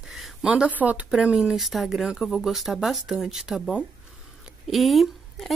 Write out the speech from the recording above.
Manda foto pra mim no Instagram que eu vou gostar bastante, tá bom? E é